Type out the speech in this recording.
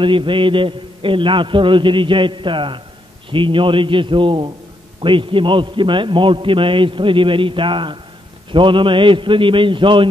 Di fede e Lazzaro si rigetta. Signore Gesù, questi molti maestri di verità sono maestri di menzogna.